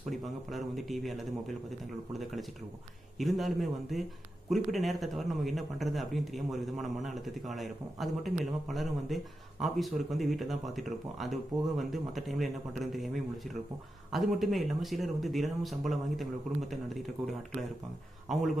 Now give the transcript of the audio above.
படிப்பாங்க, பலரும் வந்து டிவி அல்லது மொபைலை பார்த்து தங்களோட பொழுதை கழிச்சிட்டு இருப்போம். இருந்தாலுமே வந்து குறிப்பிட்ட நேரத்தை தவிர நமக்கு என்ன பண்ணுறது அப்படின்னு தெரியாமல் ஒரு விதமான மன அழுத்தத்துக்கு ஆளாயிருப்போம். அது மட்டும் இல்லாமல் பலரும் வந்து ஆஃபீஸ் ஒர்க் வந்து வீட்டில் தான் பார்த்துட்டு இருப்போம். அது போக வந்து மற்ற டைமில் என்ன பண்ணுறதுன்னு தெரியாமல் முழிச்சிட்டு இருப்போம். அது மட்டுமே இல்லாமல் சிலர் வந்து தினமும் சம்பளம் வாங்கி தங்களோட குடும்பத்தை நடத்திட்டு இருக்கக்கூடிய ஆட்களாக இருப்பாங்க. அவங்களுக்கு.